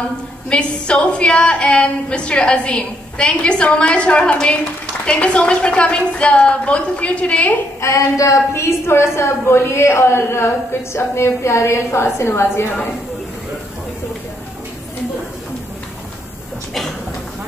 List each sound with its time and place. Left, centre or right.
0.5 s a woman's voice: centre
7.8 s a woman's voice: left